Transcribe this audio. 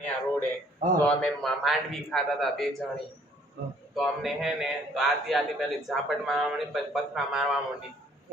અહીંયા રોડે. તો અમે માંડવી ખાતા હતા બે જણી. તો અમને હે ને તો આતી આતી પેલી ઝાપટ મારવા માંડી, પછી પથરા મારવા માંડી.